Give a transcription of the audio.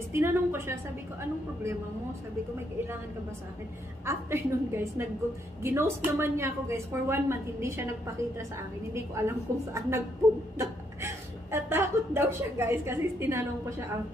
Tinanong ko siya, sabi ko, "Anong problema mo?" Sabi ko, "May kailangan ka ba sa akin?" After nun, guys, ginost naman niya ako, guys. For one month, hindi siya nagpakita sa akin. Hindi ko alam kung saan nagpunta. At takot daw siya, guys, kasi tinanong ko siya after.